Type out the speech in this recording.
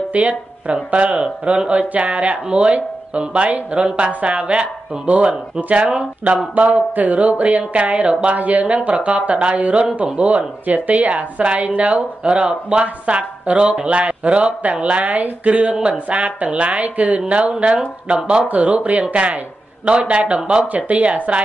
ទៀត7 រន្ធឧច្ចារៈ1 8 រន្ធបាសាវៈ9។ អញ្ចឹងដំបូកគឺរូបរាងកាយរបស់យើងនឹងប្រកបទៅដោយរន្ធ9 ជាទីអាស្រ័យនៅរបស់សត្វរោគទាំងឡាយ រោគទាំងឡាយ គ្រឿងមិនស្អាតទាំងឡាយ គឺនៅនឹងដំបូកគឺរូបរាងកាយ ដោយដែលដំបូកជាទីអាស្រ័យ។